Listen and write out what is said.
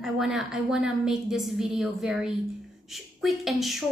I wanna make this video very quick and short.